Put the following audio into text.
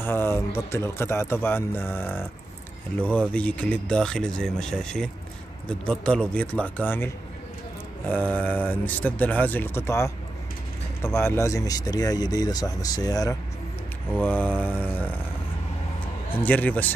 نبطل القطعة طبعا، اللي هو بيجي كليب داخلي زي ما شايفين، بتبطل وبيطلع كامل. نستبدل هذه القطعة، طبعا لازم يشتريها جديدة صاحب السيارة، ونجرب.